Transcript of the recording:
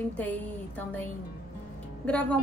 Tentei também gravar um